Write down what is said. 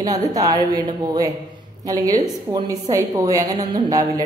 അത് താഴെ വീണ് പോവേ അല്ലെങ്കിൽ സ്പൂൺ മിസ്സായി പോവേ അങ്ങനെയൊന്നും ഉണ്ടാവില്ല.